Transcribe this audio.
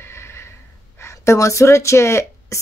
Pe măsură ce